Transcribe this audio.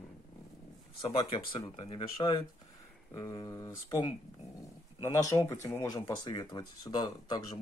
Собаки абсолютно не мешают. На нашем опыте мы можем посоветовать. Сюда также.